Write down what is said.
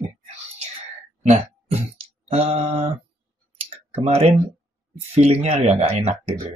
Nah, kemarin feelingnya agak nggak enak gitu.